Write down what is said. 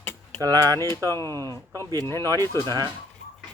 กะลานี่ต้องบิ่นให้น้อยที่สุดนะฮะ